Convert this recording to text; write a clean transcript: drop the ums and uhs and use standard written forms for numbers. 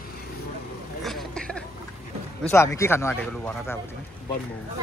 विश्व, हामी के खानु आँटेको लु भन त अब तिमी।